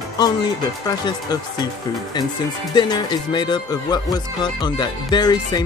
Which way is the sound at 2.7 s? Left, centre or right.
Centre.